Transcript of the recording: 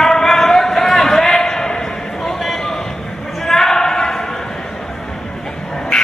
Push it out.